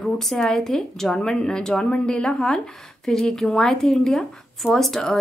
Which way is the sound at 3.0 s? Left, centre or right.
Centre.